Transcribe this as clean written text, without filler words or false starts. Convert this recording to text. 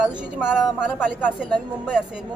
बाजूची जी महानगरपालिका असेल, नवी मुंबई असेल.